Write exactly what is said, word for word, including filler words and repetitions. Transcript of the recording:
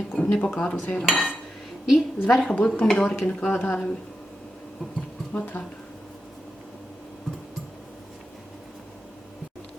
Не покладу цей раз. І зверху будуть помідорки накладаю. Отак.